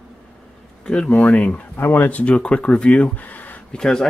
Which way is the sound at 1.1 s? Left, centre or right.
Left.